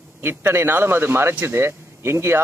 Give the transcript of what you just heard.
இத்தனை நாளும் அது மறைச்சது. எங்கேயா.